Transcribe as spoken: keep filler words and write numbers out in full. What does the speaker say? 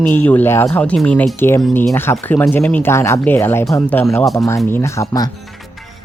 มีอยู่แล้วเท่าที่มีในเกมนี้นะครับ คือมันจะไม่มีการอัปเดตอะไรเพิ่มเติมแล้วอะประมาณนี้นะครับมา